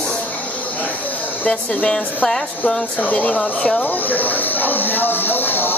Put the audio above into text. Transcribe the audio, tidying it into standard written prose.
Best Advanced Class, Grown Cymbidium of Show.